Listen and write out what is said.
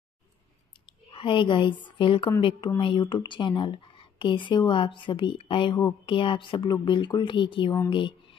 Hi guys, welcome back to my YouTube channel. कैसे हो आप सभी? I hope कि आप सब लोग बिल्कुल ठीक ही होंगे।